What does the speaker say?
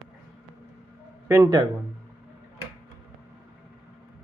Pentagon.